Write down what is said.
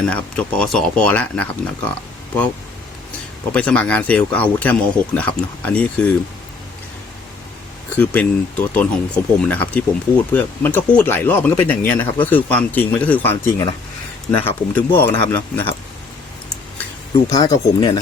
นะครับจบปวสพอแล้วนะครับแล้วก็ พอไปสมัครงานเซลล์ก็เอาวุฒิแค่ม.6 นะครับเนาะอันนี้คือเป็นตัวตนของผมนะครับ ที่ผมพูดเพื่อมันก็พูดหลายรอบมันก็เป็นอย่างเงี้ยนะครับ ก็คือความจริงมันก็คือความจริงอะนะครับ ผมถึงบอกนะครับเนาะนะครับ ดูพระกับผมเนี่ยนะ